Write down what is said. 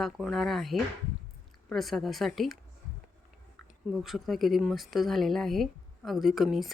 दाखवणार आहे प्रसादासाठी. बघू शकता किती मस्त झालेला आहे, अगदी कमी.